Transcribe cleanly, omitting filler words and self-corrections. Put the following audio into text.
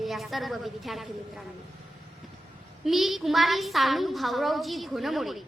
या सर्व विद्यार्थी मित्रांनो, मी कुमारी सानू भाऊरावजी घोनमोडे.